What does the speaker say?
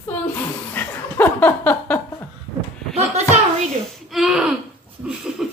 Let's have a redo.